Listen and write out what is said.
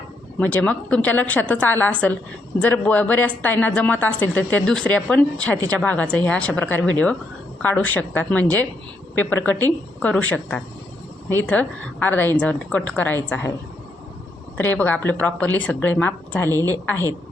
म्हणजे मग तुमच्या लक्षातच आला असेल. जर बऱ्याच ताईंना जमत असेल तर त्या दुसऱ्या पण छातीच्या भागाचं ह्या अशा प्रकारे व्हिडिओ काढू शकतात, म्हणजे पेपर कटिंग करू शकतात. इथं अर्धा इंचावरती कट करायचं आहे. तर हे बघा, आपले प्रॉपरली सगळे माप झालेले आहेत.